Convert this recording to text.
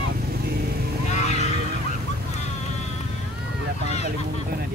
Aku di lapangan Kalimuntu nah, di